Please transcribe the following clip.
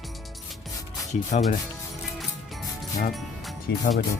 ฉีดเข้าไปเลย นะครับ ฉีดเข้าไปดู